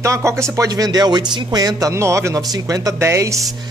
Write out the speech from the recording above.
Então a coca você pode vender a 8,50, 9, 9,50, 10.